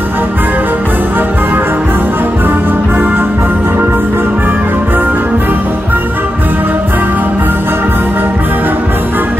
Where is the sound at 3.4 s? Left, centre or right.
Right.